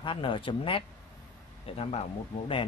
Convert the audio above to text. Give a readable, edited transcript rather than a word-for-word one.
hn.net để tham khảo một mẫu đèn.